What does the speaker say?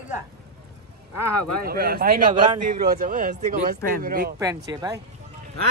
હા હા ભાઈ. ભાઈના brand. Big fan છે ભાઈ.